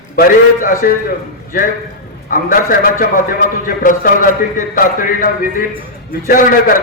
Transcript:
बरेच असे जे आमदार साहेबांच्या माध्यमातून जे प्रस्ताव जातील ते तातडीनं विधी विचार न करता.